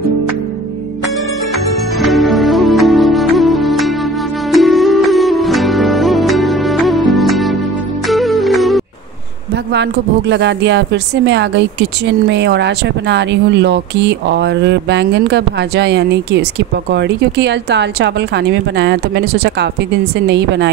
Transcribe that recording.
भगवान को भोग लगा दिया। फिर से मैं आ गई किचन में और आज मैं बना रही हूँ लौकी और बैंगन का भाजा, यानी कि उसकी पकौड़ी, क्योंकि आज दाल चावल खाने में बनाया तो मैंने सोचा काफ़ी दिन से नहीं बनाई।